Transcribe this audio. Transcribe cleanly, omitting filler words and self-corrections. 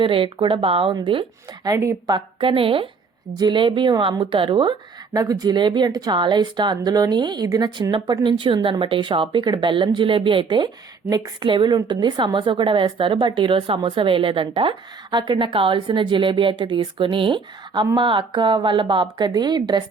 Rate కూడా బాగుంది. And ఈ పక్కనే జిలేబీ అమ్ముతారు. నాకు జిలేబీ అంటే చాలా ఇష్టం. అందులోని ఇది నా చిన్నప్పటి నుంచి ఉందన్నమాట ఈ షాప్. ఇక్కడ బెల్లం జిలేబీ అయితే నెక్స్ట్ లెవెల్ ఉంటుంది. సమోసా కూడా వేస్తారు, బట్ ఈరోజు సమోసా వేయలేదంట. అక్కడ నాకు కావాల్సిన జిలేబీ అయితే తీసుకొని అమ్మ అక్క వాళ్ళ బాబుకి అది డ్రెస్.